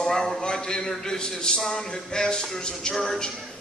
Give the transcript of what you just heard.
I would like to introduce his son who pastors a church.